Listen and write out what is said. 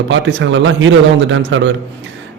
Party சாங்லலாம் hero தான் வந்து dance ஆடுவார்.